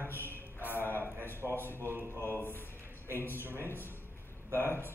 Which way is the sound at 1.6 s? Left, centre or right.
Left.